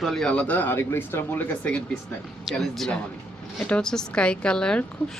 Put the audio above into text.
Totally আলাদা। আর এগুলো star মল্লিকার second piece নাই, চ্যালেঞ্জ দিলাম আমি। এটা হচ্ছে স্কাই কালার, খুব।